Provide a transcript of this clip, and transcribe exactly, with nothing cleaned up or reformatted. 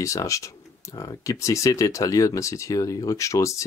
Ast. Äh, gibt sich sehr detailliert, man sieht hier die Rückstoß.